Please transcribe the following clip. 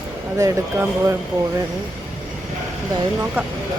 അത് എടുക്കാൻ പോവേണ്. എന്തായാലും നോക്കാം.